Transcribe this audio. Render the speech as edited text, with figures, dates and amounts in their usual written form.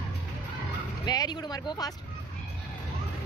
Very good Umar, go fast.